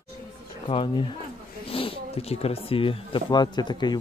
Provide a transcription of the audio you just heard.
Ткани. Такі красиві. Та плаття таке.